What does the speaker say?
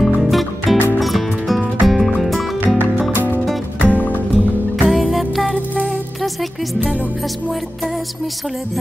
Cae la tarde tras el cristal, hojas muertas, mi soledad.